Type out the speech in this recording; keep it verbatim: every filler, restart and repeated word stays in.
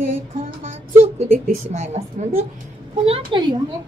顔が強く出てしまいますので、この辺りをね。